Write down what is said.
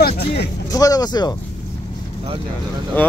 누가 잡았어요?